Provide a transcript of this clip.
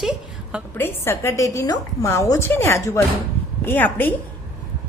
આપણે સકરટેટીનો માવો છે ને આજુબાજુ, એ આપણે.